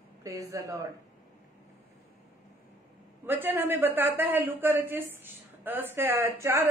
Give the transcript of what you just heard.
Praise the Lord. वचन हमें बताता है लूका रचित 4।